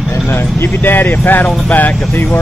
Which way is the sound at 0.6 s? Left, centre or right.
Left.